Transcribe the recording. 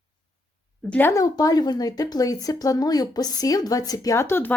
Для неопалювальної теплиці планую посів 25-28.